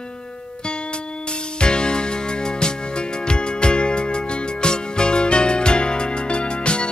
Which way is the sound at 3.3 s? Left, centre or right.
Left.